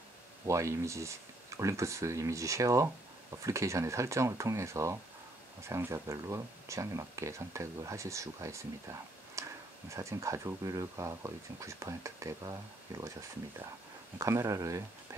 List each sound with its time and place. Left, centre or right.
0.5 s speech: right
14.1 s speech: right